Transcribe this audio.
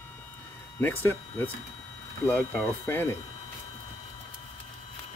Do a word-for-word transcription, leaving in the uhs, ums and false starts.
Next step, let's plug our fan in.